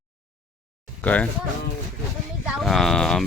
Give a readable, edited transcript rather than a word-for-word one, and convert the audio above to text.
काय? हां.